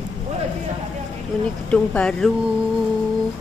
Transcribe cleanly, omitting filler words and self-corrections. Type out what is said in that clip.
Ini gedung baru.